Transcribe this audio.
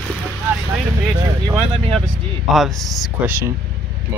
He's been a bitch. He won't let me have a steer. I have a question.